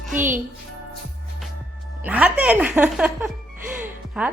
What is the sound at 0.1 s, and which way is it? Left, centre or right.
Music, centre.